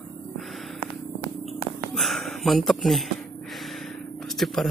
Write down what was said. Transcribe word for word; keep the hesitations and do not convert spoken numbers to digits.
Mantap nih. Pasti pada.